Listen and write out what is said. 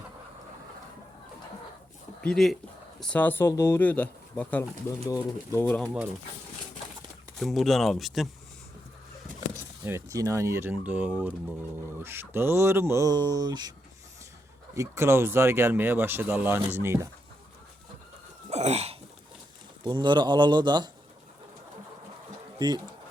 Biri sağ sol doğuruyor da bakalım ön doğuran var mı? Dün buradan almıştım. Evet, yine aynı yerini doğurmuş. Doğurmuş. İlk kılavuzlar gelmeye başladı Allah'ın izniyle. Bunları alalı da bir